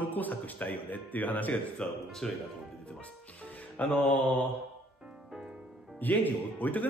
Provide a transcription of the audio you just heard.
工作したいよねっていう話が実は面白いなと思って出てます。家に置いとく。